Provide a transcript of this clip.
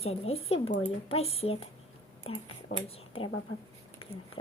Взяла з собою пакет. Так, ой, треба папір.